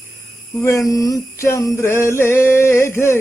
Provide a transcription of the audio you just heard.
വെൺചന്ദ്രലേഖ.